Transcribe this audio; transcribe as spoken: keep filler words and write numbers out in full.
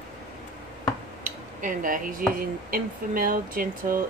And uh, he's using Enfamil Gentle.